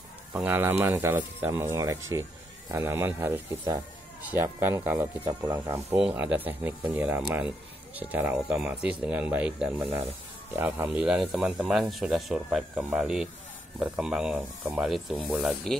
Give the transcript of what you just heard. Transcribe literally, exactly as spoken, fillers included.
Pengalaman kalau kita mengoleksi tanaman harus kita siapkan kalau kita pulang kampung ada teknik penyiraman secara otomatis dengan baik dan benar. Ya, alhamdulillah nih teman-teman sudah survive kembali, berkembang kembali, tumbuh lagi.